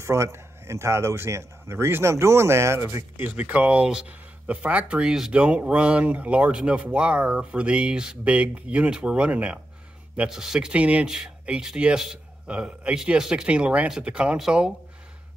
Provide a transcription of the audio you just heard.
Front and tie those in. The reason I'm doing that is because the factories don't run large enough wire for these big units we're running now. That's a 16-inch HDS 16 Lowrance at the console.